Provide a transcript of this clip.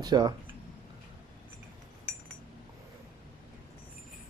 Siya.